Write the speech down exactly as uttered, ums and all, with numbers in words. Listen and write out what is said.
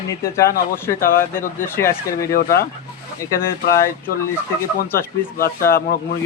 নিতে চান অবশ্যই তাদের উদ্দেশ্যে আজকের ভিডিওটা। এখানে প্রায় চল্লিশ থেকে পঞ্চাশ পিস বাচ্চা মোরগ মুরগি।